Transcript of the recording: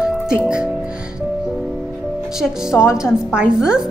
thick. Check salt and spices.